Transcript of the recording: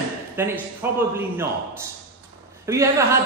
Then it's probably not. Have you ever had